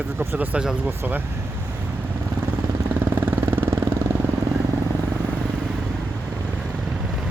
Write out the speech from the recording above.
Tylko przedostać na drugą stronę.